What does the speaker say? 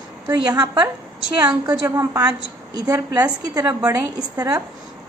तो यहाँ पर 6 अंक जब हम 5 इधर प्लस की तरफ बढ़ें इस तरफ,